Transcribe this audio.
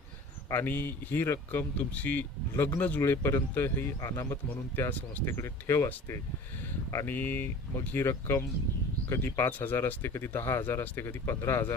आणि ही रक्कम तुमची लग्न जुळेपर्यंत ही अनामत म्हणून त्या संस्थेकडे ठेव असते. आणि मग ही रक्कम कधी 5,000 असते, कधी 10,000 असते, कधी 15,000.